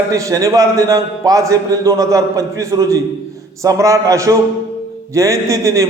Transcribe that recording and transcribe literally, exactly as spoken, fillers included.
शनिवार दिनांक पाच एप्रिल दोन हजार पंचवीस रोजी सम्राट अशोक जयंती दिनी.